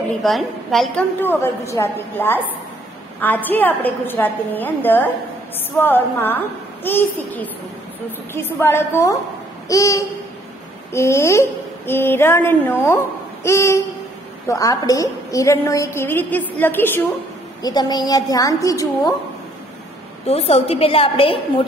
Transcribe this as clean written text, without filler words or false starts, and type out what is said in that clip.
Everyone, welcome to our Gujarati class. આજે આપણે ગુજરાતીની અંદર સ્વરમાં એ શીખીશું. શું શીખીશું બાળકો? એ. એ એરણનો એ. તો આપણે એરણનો એ કેવી રીતે લખીશું એ તમે અહીંયા ધ્યાનથી જુઓ. તો સૌથી પહેલાં આપણે મોટા